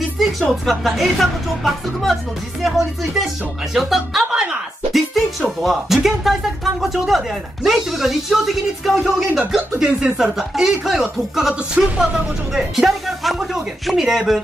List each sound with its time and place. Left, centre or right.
0.2 s speech: centre
4.3 s a sound: centre
5.6 s speech: centre
9.8 s speech: centre
10.1 s speech: centre